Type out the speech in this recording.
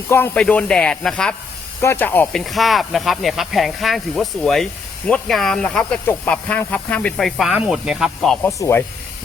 กล้องไปโดนแดดนะครับ ก็จะออกเป็นคราบนะครับเนี่ยครับแผงข้างถือว่าสวยงดงามนะครับ กระจกปรับข้างพับข้างเป็นไฟฟ้าหมดเนี่ยครับกรอบก็สวย